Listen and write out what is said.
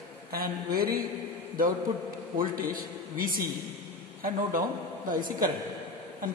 and vary the output voltage VCE and note down the IC current and